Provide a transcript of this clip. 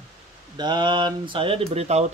Dan saya diberitahu.